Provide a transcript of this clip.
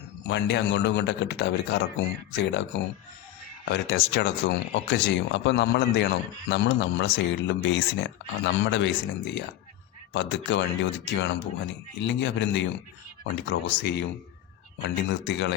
വണ്ടി അങ്ങോട്ടും ഇങ്ങോട്ടൊക്കെ ഇട്ടിട്ട് അവർ കറക്കും, സൈഡാക്കും, അവർ ടെസ്റ്റ് നടത്തും, ഒക്കെ ചെയ്യും. അപ്പോൾ നമ്മളെന്ത് ചെയ്യണം? നമ്മൾ നമ്മളെ സൈഡിൽ ബേസിനെ, നമ്മുടെ ബേസിനെ എന്ത് ചെയ്യുക? പതുക്കെ വണ്ടി ഒതുക്കി വേണം പോകാൻ. ഇല്ലെങ്കിൽ അവരെന്ത് ചെയ്യും? വണ്ടി ക്രോസ് ചെയ്യും, വണ്ടി നിർത്തിക്കളയും.